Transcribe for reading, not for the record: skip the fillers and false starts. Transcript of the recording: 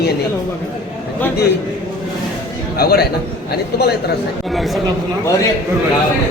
येणे किती अवघड आहे ना आणि तुम्हालाही त्रास आहे. गावामध्ये.